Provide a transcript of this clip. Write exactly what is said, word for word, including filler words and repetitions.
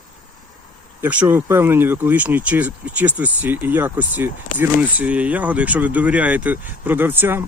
Якщо ви впевнені в екологічній чи- чистості і якості зірваної цієї ягоди, якщо ви довіряєте продавцям,